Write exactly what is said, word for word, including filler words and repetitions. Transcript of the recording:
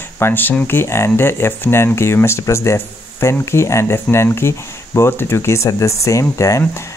Function key and F nine key. You must press the F N key and F nine key, both two keys at the same time.